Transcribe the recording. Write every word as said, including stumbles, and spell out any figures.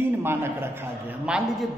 तीन मानक रखा गया। मान लीजिए।